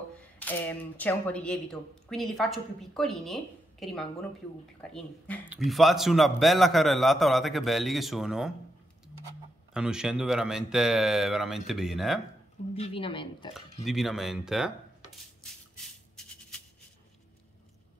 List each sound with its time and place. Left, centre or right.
0.4 s speech: centre
9.8 s speech: centre
12.7 s speech: left
13.8 s speech: centre
15.4 s music: centre